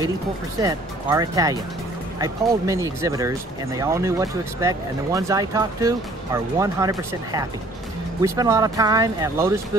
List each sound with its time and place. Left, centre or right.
0.6 s speech: centre
2.6 s speech: centre